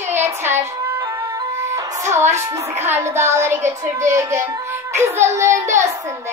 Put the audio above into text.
Yeter. Savaş bizi karlı dağlara götürdüğü gün kızıllığında ısındık.